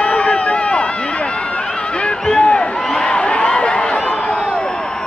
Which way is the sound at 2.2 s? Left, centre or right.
Left.